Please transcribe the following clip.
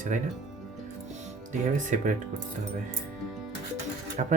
তাই না? এভাবে সেপারেট করতে হবে। আপনারা।